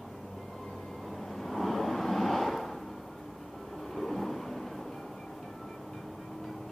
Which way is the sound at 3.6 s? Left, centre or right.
Centre.